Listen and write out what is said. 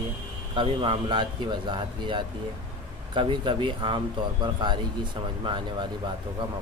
कभी मामलात की वजाहत की जाती है, कभी कभी आम तौर पर कारी की समझ में आने वाली बातों का।